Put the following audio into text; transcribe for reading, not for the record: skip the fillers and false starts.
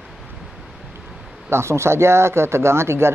Langsung saja ke tegangan 3.